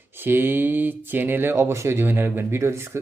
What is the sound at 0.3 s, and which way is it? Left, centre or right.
Speech, right.